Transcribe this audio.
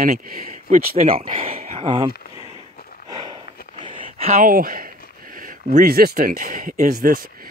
Which they don't. How resistant is this?